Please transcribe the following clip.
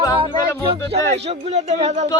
সবগুলো ভেজাল।